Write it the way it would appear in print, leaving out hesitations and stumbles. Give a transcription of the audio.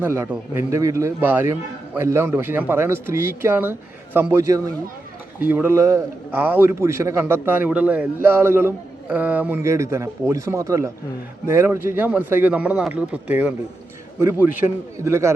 അല്ല കേട്ടോ, എന്റെ വീട്ടിൽ ഭാര്യയും എല്ലാം ഉണ്ട്. പക്ഷെ ഞാൻ പറയുന്നത് സ്ത്രീക്കാണ് സംഭവിച്ചിരുന്നെങ്കിൽ ഇവിടെയുള്ള ആ ഒരു പുരുഷനെ കണ്ടെത്താൻ ഇവിടെയുള്ള എല്ലാ ആളുകളും മുൻകൈ എടുത്താനെ. പോലീസ് മാത്രമല്ല. നേരെ മറിച്ച് ഞാൻ മനസ്സിലാക്കിയത് നമ്മുടെ നാട്ടിലൊരു പ്രത്യേകത ഉണ്ട്. ഒരു പുരുഷൻ ഇതിൽ.